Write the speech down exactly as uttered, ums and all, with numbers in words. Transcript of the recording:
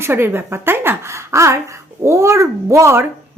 সংসারের ব্যাপার, তাই না? আর ওর বর।